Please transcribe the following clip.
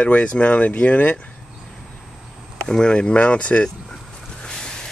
Sideways mounted unit. I'm going to mount it.